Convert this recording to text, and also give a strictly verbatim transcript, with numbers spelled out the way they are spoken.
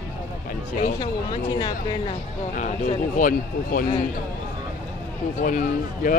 กันเฉียว 等一下我们去那边了。 อ่าดูผู้คนผู้คน ผู้คนเยอะ。